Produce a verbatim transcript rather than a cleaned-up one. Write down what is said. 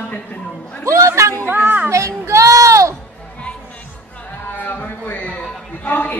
Wanted to know. Ano ba yung Putang significance? Mango! Ah, kami po eh, Okay.